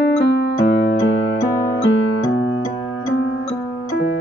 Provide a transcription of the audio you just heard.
(no speech)